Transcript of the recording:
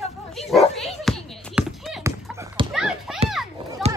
He's babying it. He can't. No, I can.